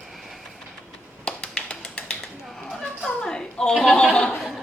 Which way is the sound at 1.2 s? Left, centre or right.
Left.